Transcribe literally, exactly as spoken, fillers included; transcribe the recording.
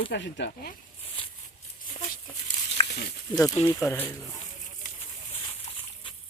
ওই পাশেরটা। যা, তুমি পার হয়ে যাও।